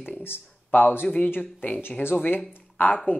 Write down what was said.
Itens. Pause o vídeo, tente resolver. Acompanhe.